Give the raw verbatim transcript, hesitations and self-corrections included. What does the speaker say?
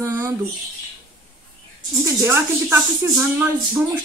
Entendeu? Aquele que está precisando, nós vamos.